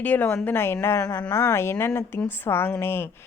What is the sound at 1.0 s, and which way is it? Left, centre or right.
Speech, left.